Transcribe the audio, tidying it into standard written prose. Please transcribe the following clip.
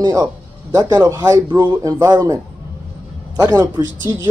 Me up. That kind of highbrow environment, that kind of prestigious.